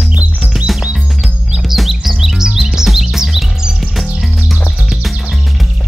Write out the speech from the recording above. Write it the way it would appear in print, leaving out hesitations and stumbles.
(no speech)